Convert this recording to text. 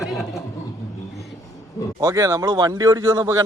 Okay, നമ്മൾ വണ്ടി ഓടിച്ചു വന്നപ്പോ.